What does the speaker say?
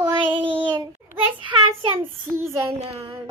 Boiling. Let's have some seasoning.